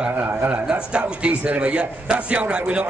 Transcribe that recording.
All right. That was decent anyway, yeah. That's the all right, we're not.